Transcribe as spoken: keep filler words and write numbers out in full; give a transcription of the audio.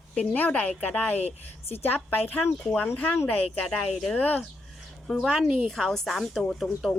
เป็นแนวใดก็ได้สิจับไปทางขวางทางใดก็ได้เด้อ มื้อวานนี้เขาสามโตตรงๆ